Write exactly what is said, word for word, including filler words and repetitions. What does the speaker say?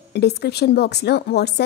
Description బాక్స్లో WhatsApp.